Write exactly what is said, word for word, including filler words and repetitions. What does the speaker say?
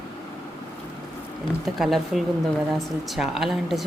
ఎంత కలర్ఫుల్గా ఉందో కదా అసలు, చాలా అంటే.